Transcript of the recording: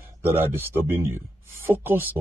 that are disturbing you. Focus.